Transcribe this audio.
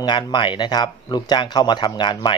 งานใหม่นะครับ ลูกจ้างเข้ามาทำงานใหม่